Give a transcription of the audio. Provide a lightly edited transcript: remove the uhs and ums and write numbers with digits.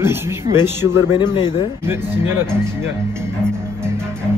5 yıldır benimleydi. Ne sinyal atıyor, sinyal.